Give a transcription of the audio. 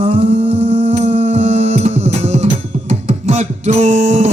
മറ്റോ.